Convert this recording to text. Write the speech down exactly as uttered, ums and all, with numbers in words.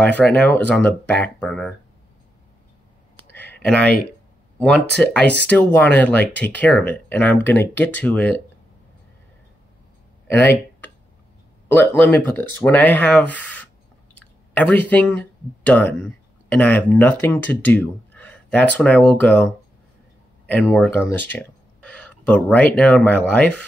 Life right now is on the back burner. And I want to, I still want to like take care of it, and I'm gonna get to it. And I, let, let me put this. When I have everything done and I have nothing to do, that's when I will go and work on this channel. But right now in my life,